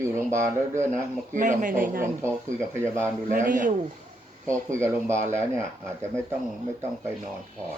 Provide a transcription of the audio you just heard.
อยู่โรงพยาบาลด้วยนะเมื่อกี้ลองโทร ไม่ได้นั่น ลองโทรคุยกับพยาบาลดู ไม่ แล้วเนี่ย ได้อยู่ โทรคุยกับโรงพยาบาลแล้วเนี่ย อาจจะไม่ต้องไปนอนก่อน